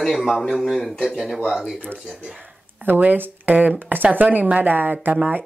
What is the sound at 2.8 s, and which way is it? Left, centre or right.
Speech, right.